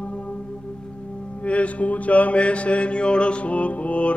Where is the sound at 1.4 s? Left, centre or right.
Left.